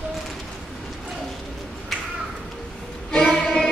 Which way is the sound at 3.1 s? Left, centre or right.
Centre.